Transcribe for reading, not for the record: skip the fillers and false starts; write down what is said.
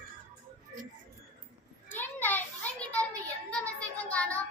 என்ன இவன் கிட்ட இருந்து எந்த மெசேஜும் காணோம்?